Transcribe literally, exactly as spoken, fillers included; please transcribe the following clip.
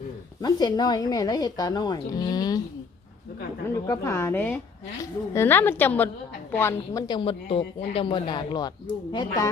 มันเส้นน้อยอีแม่แล้วเฮ็ดตาน้อย อืม มันอยู่กับผาเด้ แต่น่ามันจังบ่ปอนมันจังบ่ตกมันจังบ่ดากหลอด เฮ็ดตา